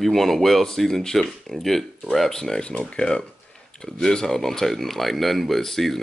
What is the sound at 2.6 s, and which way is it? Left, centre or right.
Speech, left.